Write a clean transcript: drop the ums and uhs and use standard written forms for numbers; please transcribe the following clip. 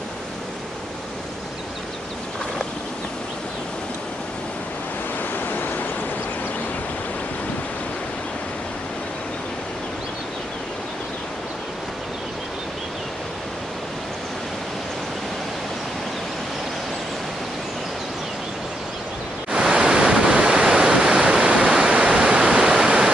(no speech)